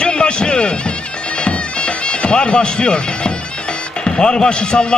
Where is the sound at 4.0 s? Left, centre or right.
Left.